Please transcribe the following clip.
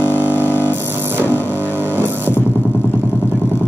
(no speech)